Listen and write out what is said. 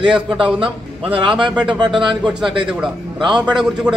తెలియజేసుకుంటా ఉన్నాం. మన రామాయంపేట పట్టణానికి వచ్చినట్టయితే కూడా రామాయంపేట గురించి కూడా.